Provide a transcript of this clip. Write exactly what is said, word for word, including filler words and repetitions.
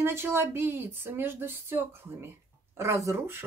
И начала биться между стеклами, разрушила.